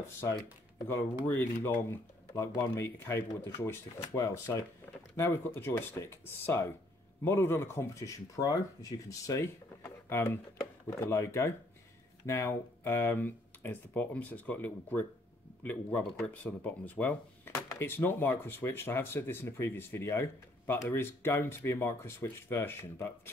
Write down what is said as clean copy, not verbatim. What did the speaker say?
So we've got a really long, like 1 meter cable with the joystick as well. So now we've got the joystick. So modelled on a Competition Pro, as you can see, with the logo. Now, there's the bottom, so it's got little rubber grips on the bottom as well. It's not microswitched. I have said this in a previous video, but there is going to be a microswitched version. But